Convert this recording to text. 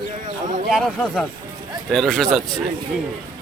1300 1300 চাচ্ছে।